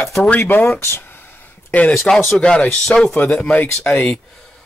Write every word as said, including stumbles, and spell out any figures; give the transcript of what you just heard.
Three bunks, and it's also got a sofa that makes a